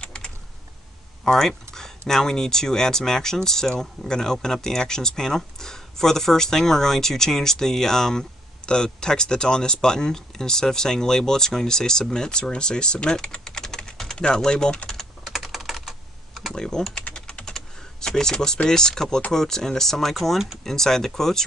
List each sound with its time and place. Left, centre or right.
0.0 s typing: centre
1.2 s speech: centre
13.4 s typing: centre
14.1 s speech: centre
14.9 s typing: centre
16.5 s typing: centre
17.6 s speech: centre
20.6 s speech: centre